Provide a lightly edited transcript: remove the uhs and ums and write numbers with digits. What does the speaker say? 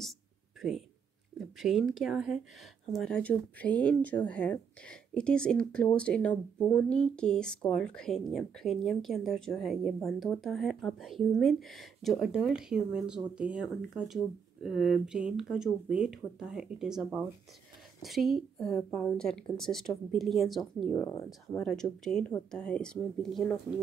Brain. Brain क्या है? हमारा जो ब्रेन जो है, it is enclosed in a bony case called cranium. Cranium के अंदर जो है ये बंद होता है। अब ह्यूमन जो अडल्ट ह्यूमंस होते हैं, उनका जो ब्रेन का जो वेट होता है, it is about 3 pounds and consist of billions of neurons. हमारा जो ब्रेन होता है, इसमें बिलियन ऑफ।